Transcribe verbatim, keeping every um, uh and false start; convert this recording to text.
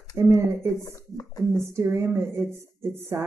I mean, it's Mysterium, it's, it's